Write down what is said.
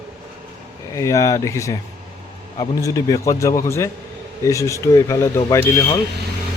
এয়া দেখিছে, আপুনি যদি বেকত যাব খোজে, এই চুইচটো এইফালে দবাই দিলে হ'ল।